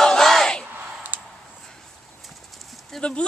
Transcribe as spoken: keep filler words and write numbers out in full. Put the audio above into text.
The blue.